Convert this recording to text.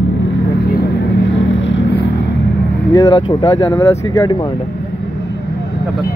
ये ज़रा छोटा जानवर है, इसकी क्या डिमांड है?